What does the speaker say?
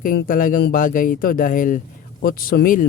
Talagang bagay ito dahil 8,000.